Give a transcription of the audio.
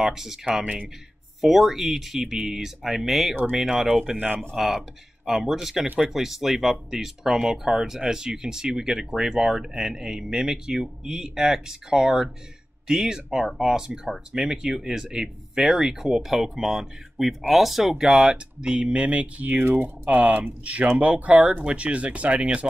Boxes coming. 4 ETBs. I may or may not open them up. We're just going to quickly sleeve up these promo cards. As you can see, we get a Greavard and a Mimikyu EX card. These are awesome cards. Mimikyu is a very cool Pokemon. We've also got the Mimikyu Jumbo card, which is exciting as well.